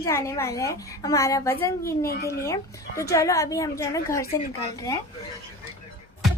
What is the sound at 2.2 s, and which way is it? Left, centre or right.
A woman's voice, centre.